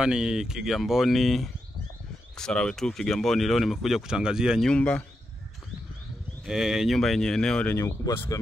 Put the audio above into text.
Ni Kigamboni, Kisarawe tu Kigamboni. Leo nimekuja kutangazia nyumba nyumba yenye eneo lenye ukubwa square.